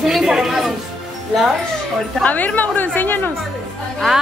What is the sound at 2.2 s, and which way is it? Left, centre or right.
A woman's voice, left.